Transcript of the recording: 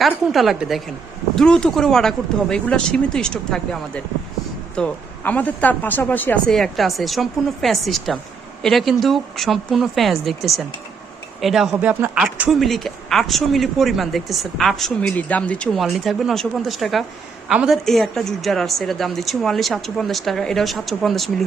কার কোনটা লাগবে দেখেন, দ্রুত করে অর্ডার করতে হবে, এগুলো সীমিত স্টক থাকবে আমাদের। তো আমাদের তার পাশাপাশি আছে একটা আছে সম্পূর্ণ ফ্যাঁস সিস্টেম, এটা কিন্তু সম্পূর্ণ ফ্যাঁস দেখতেছেন। এটা হবে আপনার 800 মিলি, 800 মিলি পরিমাণ দেখতেছেন, 800 মিলি। দাম দিচ্ছে ওনলি থাকবে 950 টাকা। আমাদের এই একটা জুজার আসছে, এটা দাম দিচ্ছি ওনলি 750 টাকা, এটাও 750 মিলি।